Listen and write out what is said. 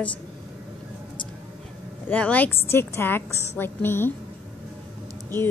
That likes Tic Tacs, like me, you.